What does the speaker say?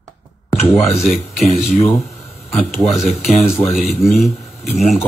3 è 15 yo, ant 3 è 15, 3 è edmi, e moun.